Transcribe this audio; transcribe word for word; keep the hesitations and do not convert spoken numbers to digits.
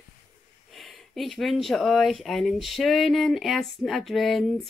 Ich wünsche euch einen schönen ersten Advent.